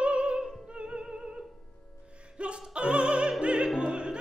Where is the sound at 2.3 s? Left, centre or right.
Right.